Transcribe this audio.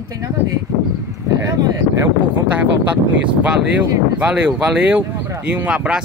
Não tem nada a ver. O povão tá revoltado com isso. Valeu, valeu, valeu. E um abraço.